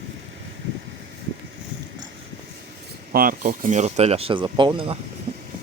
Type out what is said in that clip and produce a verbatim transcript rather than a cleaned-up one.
Парковка Міротеля ще заповнена.